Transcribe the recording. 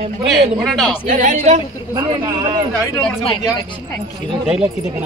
That's my introduction. Thank you. Dialogue ಇದೆ.